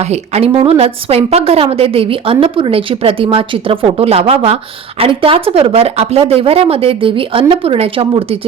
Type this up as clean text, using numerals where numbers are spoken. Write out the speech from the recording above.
आहे आणि म्हणूनच स्वयंपाकघरामध्ये देवी अन्नपूर्णेची प्रतिमा, चित्र, फोटो लावावा आणि त्याचबरोबर आपल्या देव्हाऱ्यामध्ये देवी अन्नपूर्णेच्या मूर्तीचे.